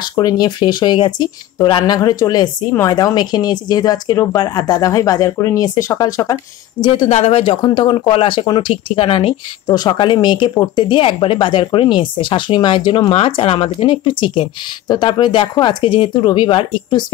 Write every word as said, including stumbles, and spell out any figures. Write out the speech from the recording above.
করে নিয়ে ফ্রেশ হয়ে গেছি। তো রান্নাঘরে চলে এসেছি, ময়দাও মেখে নিয়েছি, যেহেতু আজকে রোববার। আর দাদাভাই বাজার করে নিয়ে এসেছে সকাল সকাল, যেহেতু দাদাভাই যখন তখন কল আসে, কোনো ঠিক ঠিকানা নেই। তো সকালে মেয়েকে পড়তে দিয়ে একবারে বাজার করে নিয়ে এসেছে, শাশুড়ি মায়ের জন্য মাছ আর আমাদের জন্য একটু চিকেন। তো তারপরে দেখো আজকে যেহেতু রবিবার, একটু।